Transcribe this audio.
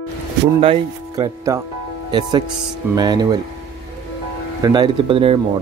Hyundai Creta SX manual 2017 model.